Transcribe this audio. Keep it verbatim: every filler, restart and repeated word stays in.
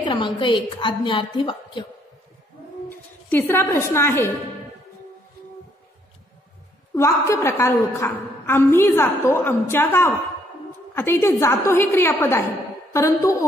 क्रमांक एक, आज्ञार्थी वाक्य. तिसरा प्रश्न आहे, वाक्य प्रकार ओळखा. आम्ही जातो आमच्या गावात. आता इथे जातो हे क्रियापद आहे, परंतु.